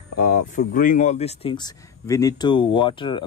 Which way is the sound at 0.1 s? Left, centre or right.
Left.